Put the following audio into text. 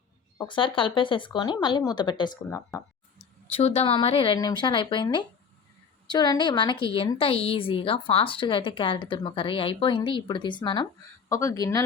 ఒకసారి కలిపేసేసుకొని మళ్ళీ మూత పెట్టేసుకుందాం. చూద్దామా మరి, 2 నిమిషాలు అయిపోయింది. చూడండి, మనకి ఎంత ఈజీగా ఫాస్ట్గా అయితే క్యారెట్ తురుము కర్రీ అయిపోయింది. ఇప్పుడు తీసి మనం ఒక గిన్నె.